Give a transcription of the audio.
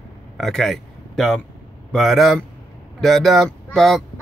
Okay. Dum, ba-dum, da-dum, bum.